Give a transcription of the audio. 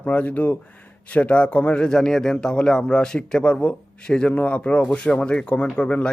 আপনারা যদি সেটা কমেন্টে জানিয়ে দেন তাহলে আমরা শিখতে পারবো। সেই জন্য আপনারা অবশ্যই আমাদেরকে কমেন্ট করবেন, লাইক।